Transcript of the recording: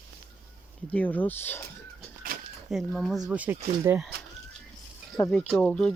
Gidiyoruz. Elmamız bu şekilde. Tabii ki olduğu